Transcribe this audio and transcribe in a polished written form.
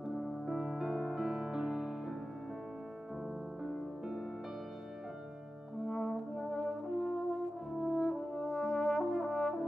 (no speech)